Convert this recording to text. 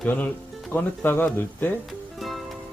면을 꺼냈다가 넣을 때.